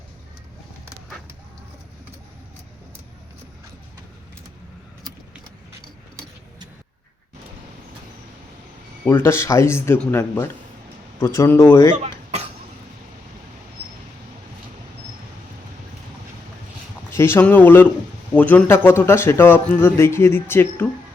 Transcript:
ওলটার size দেখুন একবার, প্রচণ্ড ওয়েট। সেই সঙ্গে ওলের ওজনটা কতটা সেটাও আপনাদের দেখিয়ে দিচ্ছি একটু।